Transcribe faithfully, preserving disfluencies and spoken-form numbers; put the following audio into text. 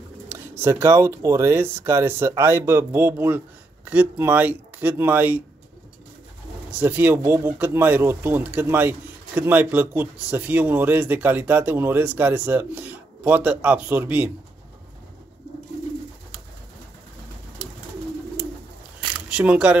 Să caut orez care să aibă bobul cât mai, cât mai, să fie bobul cât mai rotund, cât mai, cât mai plăcut, să fie un orez de calitate, un orez care să poată absorbi. Și mâncare.